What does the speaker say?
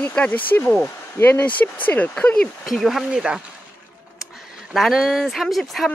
여기까지 15, 얘는 17. 크기 비교합니다. 나는 33.